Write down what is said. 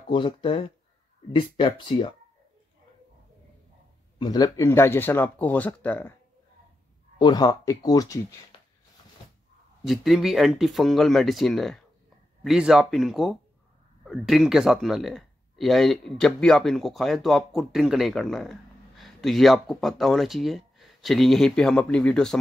हो सकता है डिस्पेप्सिया, मतलब इंडाइजेशन आपको हो सकता है। और हाँ, एक और चीज़, जितनी भी anti fungal medicine है प्लीज़ आप इनको ड्रिंक के साथ ना लें, या जब भी आप इनको खाएं तो आपको ड्रिंक नहीं करना है। तो ये आपको पता होना चाहिए। चलिए यहीं पे हम अपनी वीडियो।